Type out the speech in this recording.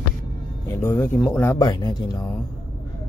Thì đối với cái mẫu lá 7 này thì nó